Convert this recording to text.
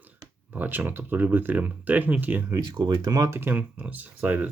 Бачимо, тобто любителям техніки, військової тематики. Ось зайде.